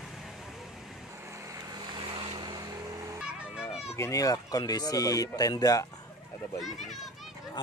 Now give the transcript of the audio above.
Beginilah kondisi tenda. Ada bayi sini.